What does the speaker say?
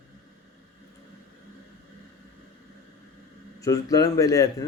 Çocukların velayetinin.